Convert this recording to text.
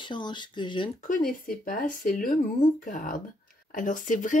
Change que je ne connaissais pas, c'est le Moocard. Alors c'est vraiment